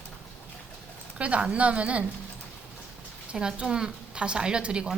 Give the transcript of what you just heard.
그래도 안 나오면은 제가 좀 다시 알려드리거나.